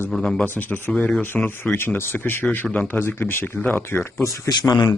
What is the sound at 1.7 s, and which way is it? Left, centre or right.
Speech, left.